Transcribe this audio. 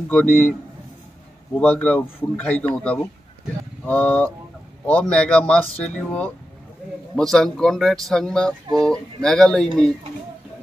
Goni Bubagra phone khai tongo tabuk. O mega mass rally o mwchang Conrad Sangma bo Meghalaya ni.